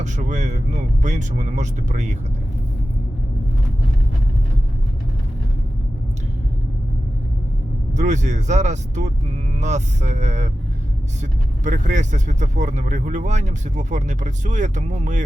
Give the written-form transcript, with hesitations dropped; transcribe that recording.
Що ви, ну, по-іншому не можете проїхати. Друзі, зараз тут у нас перехрестя світлофорним регулюванням, світлофор не працює, тому ми